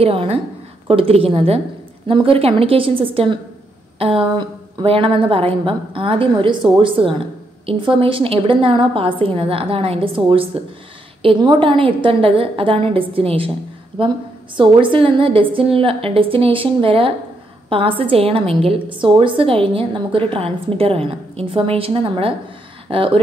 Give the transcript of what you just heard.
ആണ് കൊടുത്തിരിക്കുന്നത്. നമുക്കൊരു കമ്മ്യൂണിക്കേഷൻ സിസ്റ്റം വേണമെന്ന് പറയുമ്പം ആദ്യം ഒരു സോഴ്സ് കാണും. ഇൻഫർമേഷൻ എവിടെ നിന്നാണോ പാസ് ചെയ്യുന്നത് അതാണ് അതിന്റെ സോഴ്സ്. എങ്ങോട്ടാണ് എത്തേണ്ടത് അതാണ് ഡെസ്റ്റിനേഷൻ. അപ്പം സോഴ്സിൽ നിന്ന് ഡെസ്റ്റിനേഷൻ വരെ പാസ് ചെയ്യണമെങ്കിൽ സോഴ്സ് കഴിഞ്ഞ് നമുക്കൊരു ട്രാൻസ്മിറ്റർ വേണം. ഇൻഫർമേഷനെ നമ്മൾ ഒരു